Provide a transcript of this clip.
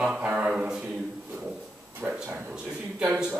Up arrow and a few little rectangles. If you go to that